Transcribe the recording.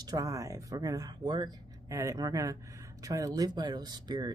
Strive. We're going to work at it, and we're going to try to live by those